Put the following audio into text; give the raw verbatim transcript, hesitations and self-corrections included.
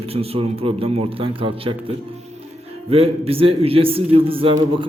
Bütün sorun problem ortadan kalkacaktır. Ve bize ücretsiz yıldızname bakım